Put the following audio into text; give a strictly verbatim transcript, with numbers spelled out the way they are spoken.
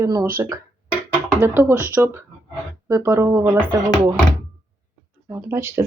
Ножик для того, щоб випаровувалася волога. От, бачите,